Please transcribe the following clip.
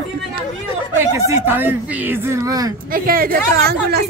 Es que sí está difícil, man. Es que desde otro ángulo.